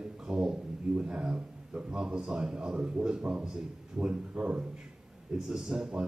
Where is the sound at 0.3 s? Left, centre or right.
Centre.